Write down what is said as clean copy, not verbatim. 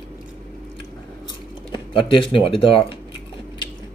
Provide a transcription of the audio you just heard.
A taste ni ong·ade da.